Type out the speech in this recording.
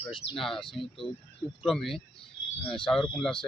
ટ્રસ્ટના સંયુક્ત ઉપક્રમે સાવરકુંડલા.